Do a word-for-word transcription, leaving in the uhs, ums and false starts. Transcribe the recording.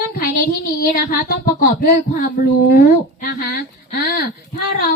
งื่อนไขในที่นี้นะคะ ต้องประกอบด้วยความรู้นะคะอ่าถ้าเรา